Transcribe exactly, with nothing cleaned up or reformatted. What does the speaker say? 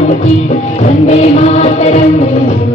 Vande Mataram.